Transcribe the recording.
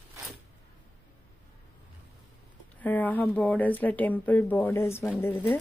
அழகாக பார்டர்ஸில் temple borders வந்துடுது.